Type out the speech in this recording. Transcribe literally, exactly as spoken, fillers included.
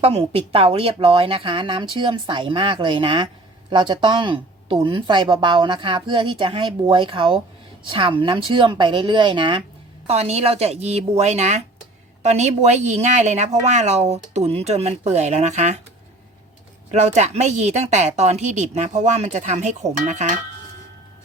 ป้าหมูปิดเตาเรียบร้อยนะคะ น้ำเชื่อมใสมากเลยนะ เราจะต้องตุ๋นไฟเบาๆนะคะ เพื่อที่จะให้บ๊วยเขาฉ่ำน้ำเชื่อมไปเรื่อยๆนะ ตอนนี้เราจะยีบ๊วยนะ ตอนนี้บ๊วยยีง่ายเลยนะ เพราะว่าเราตุ๋นจนมันเปื่อยแล้วนะคะ เราจะไม่ยีตั้งแต่ตอนที่ดิบนะ เพราะว่ามันจะทำให้ขมนะคะ